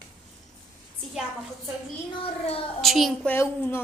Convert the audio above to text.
Si chiama Cozzolino 5 1.